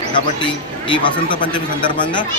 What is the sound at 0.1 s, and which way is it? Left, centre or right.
Speech, centre.